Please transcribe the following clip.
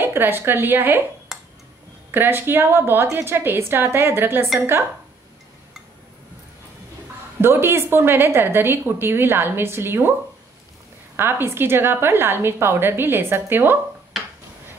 Crush कर लिया है। क्रश किया हुआ बहुत ही अच्छा टेस्ट आता है अदरक लहसुन का। 2 टीस्पून मैंने दरदरी कुटी हुई लाल मिर्च ली हूँ। आप इसकी जगह पर लाल मिर्च पाउडर भी ले सकते हो।